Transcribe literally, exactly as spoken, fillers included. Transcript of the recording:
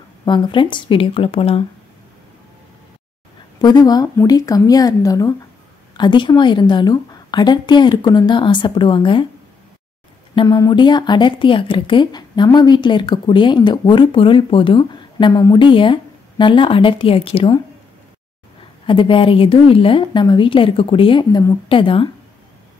வாங்க ஃப்ரெண்ட்ஸ், வீடியோக்குள்ளே போகலாம். பொதுவாக முடி கம்மியாக இருந்தாலும் அதிகமாக இருந்தாலும் அடர்த்தியாக இருக்கணும்னு தான் ஆசைப்படுவாங்க. நம்ம முடியை அடர்த்தியாகிறதுக்கு நம்ம வீட்டில் இருக்கக்கூடிய இந்த ஒரு பொருள் போதும், நம்ம முடியை நல்லா அடர்த்தியாக்கிரும். அது வேறு எதுவும் இல்லை, நம்ம வீட்டில் இருக்கக்கூடிய இந்த முட்டை தான்.